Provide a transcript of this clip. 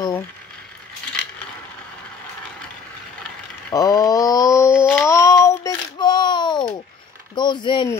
Oh, big ball goes in.